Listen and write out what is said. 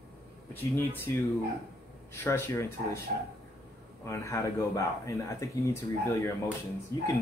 But you need to trust your intuition on how to go about. And I think you need to reveal your emotions. You can